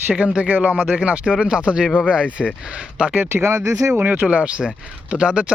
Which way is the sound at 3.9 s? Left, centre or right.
Right.